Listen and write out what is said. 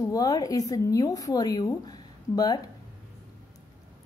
Word is new for you, but.